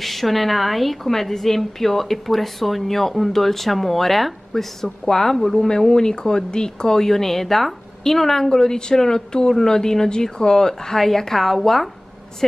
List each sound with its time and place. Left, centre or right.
0.0 s a woman's voice: centre
5.9 s speech: left